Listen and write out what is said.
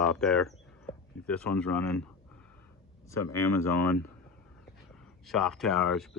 Out there. This one's running some Amazon shock towers, but